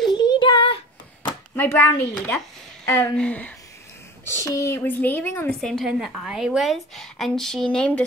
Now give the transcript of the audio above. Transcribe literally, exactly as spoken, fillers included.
Leader, my brownie leader, um, she was leaving on the same time that I was, and she named a